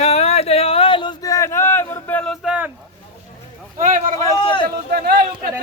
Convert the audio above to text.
এই দে, এই লুজ দেন, এই মুরব্বি লুজ দেন, এই বড় ভাই উপরে লুজ দেন, এই উপরে।